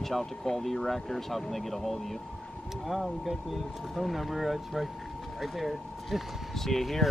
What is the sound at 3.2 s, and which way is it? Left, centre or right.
Speech, centre.